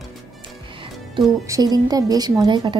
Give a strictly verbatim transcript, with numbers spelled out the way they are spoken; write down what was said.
তো সেই দিনটা বেশ মজাই কাটানো।